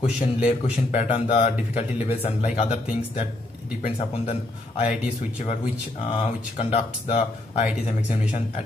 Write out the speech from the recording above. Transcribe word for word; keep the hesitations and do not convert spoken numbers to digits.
Question level, question pattern, the difficulty levels, and like other things that depends upon the I I Ts, whichever which uh, which conducts the I I T JAM examination. At.